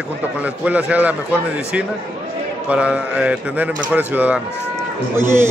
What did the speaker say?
Junto con la escuela sea la mejor medicina para tener mejores ciudadanos. Oye.